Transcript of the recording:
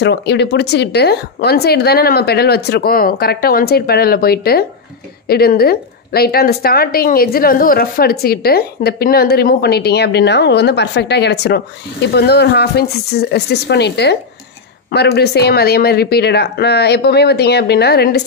இப்படி பிடிச்சிக்கிட்டு one side தானே நம்ம பெடல் வச்சுருக்கோம், கரெக்டாக ஒன் சைடு பெடலில் போயிட்டு இப்படி வந்து லைட்டாக அந்த ஸ்டார்டிங் எட்ஜில் வந்து ஒரு ரஃப் அடிச்சுக்கிட்டு இந்த பின்னை வந்து ரிமூவ் பண்ணிட்டீங்க அப்படின்னா உங்களுக்கு வந்து பர்ஃபெக்டாக கிடச்சிரும். இப்போ வந்து ஒரு half inch stitch பண்ணிவிட்டு மறுபடியும் சேம் அதே மாதிரி ரிப்பீட்டடாக நான் எப்போவுமே பார்த்தீங்க அப்படின்னா ரெண்டு.